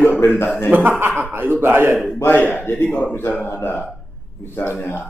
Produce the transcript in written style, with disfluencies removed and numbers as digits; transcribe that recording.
Juga perintahnya itu. Itu bahaya itu. Bahaya. Jadi kalau misalnya ada misalnya.